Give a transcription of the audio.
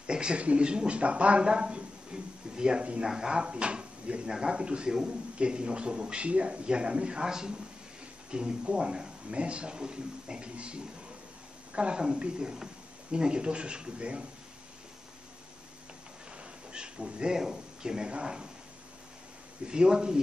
Εξευτελισμούς, τα πάντα δια την αγάπη του Θεού και την Ορθοδοξία, για να μην χάσει την εικόνα μέσα από την Εκκλησία. Καλά, θα μου πείτε, είναι και τόσο σπουδαίο. Σπουδαίο και μεγάλο. Διότι